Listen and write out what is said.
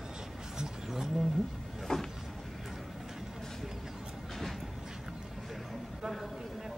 Het is wel.